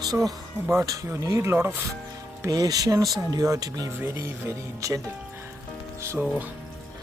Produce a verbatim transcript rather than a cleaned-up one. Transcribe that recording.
So, but you need a lot of patience and you have to be very, very gentle. So.